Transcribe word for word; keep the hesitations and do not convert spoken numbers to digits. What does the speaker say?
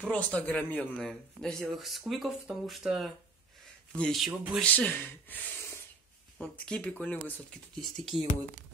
Просто огроменные. Я сделал их с кубиков, потому что нечего больше. Вот такие прикольные высотки. Тут есть такие вот.